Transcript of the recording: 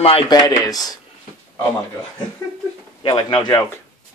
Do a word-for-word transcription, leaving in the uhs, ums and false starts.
My bed is. Oh my god. Yeah, like no joke.